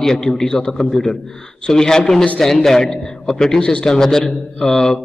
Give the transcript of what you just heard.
The activities of the computer. So we have to understand that operating system, whether